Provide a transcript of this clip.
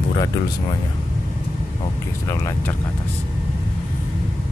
Amburadul semuanya. Oke, sudah lancar ke atas.